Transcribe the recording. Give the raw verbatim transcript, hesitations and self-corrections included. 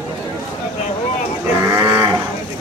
(no speech)